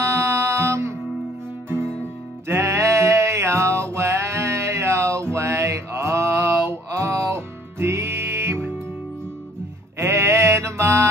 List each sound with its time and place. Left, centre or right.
0.0 s music: right
2.4 s music: right
9.9 s music: right